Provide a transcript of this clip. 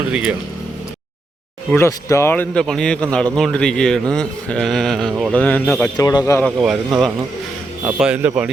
കൊണ്ടിരിക്കുകയാണ്. ഇവിടെ സ്റ്റാളിന്റെ പണിയൊക്കെ നടന്നുകൊണ്ടിരിക്കുകയാണ്. ഉടനെ തന്നെ കച്ചവടക്കാരൊക്കെ വരുന്നതാണ്. അപ്പോൾ അതിന്റെ പണി.